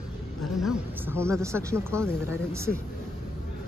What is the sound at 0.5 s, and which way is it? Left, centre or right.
Speech, centre.